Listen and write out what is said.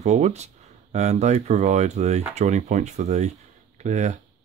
Forwards, and they provide the joining points for the clear